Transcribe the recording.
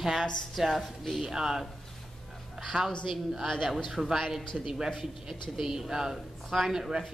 Past the housing that was provided to the climate refugees.